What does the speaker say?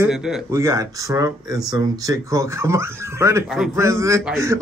Said that. We got Trump and some chick called Kamala running for president. Like,